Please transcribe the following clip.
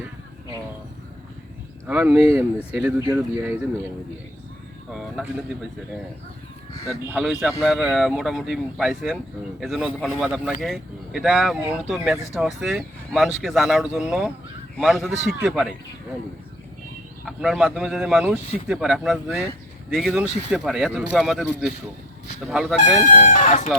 ও। আমার মেয়ে ছেলে দুটারও বিয়ে হয়ে গেছে, মেয়েরও বিয়ে হয়ে গেছে। ও, নাতি নাতি পাইছেন? হ্যাঁ। তা ভালো হয়েছে আপনার, মোটামুটি পাইছেন, এজন্য ধন্যবাদ আপনাকে। এটা মূলত মেসেজটা হচ্ছে মানুষকে জানার জন্য, মানুষ যাতে শিখতে পারে, হ্যাঁ, ঠিক আছে। আপনার মাধ্যমে যাতে মানুষ শিখতে পারে, আপনার যে দেখে জন্য শিখতে পারে, এতটুকু আমাদের উদ্দেশ্য। তো ভালো থাকবেন। হ্যাঁ। আসসালাম।